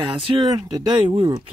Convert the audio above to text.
Guys, here today we were.